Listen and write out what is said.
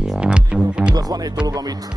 Igaz, van egy dolog, amit